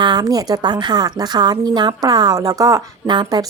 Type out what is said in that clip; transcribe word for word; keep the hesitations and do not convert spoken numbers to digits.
น้ำเนี่ยจะต่างหากนะคะ มีน้ำเปล่าแล้วก็น้ำเป๊ป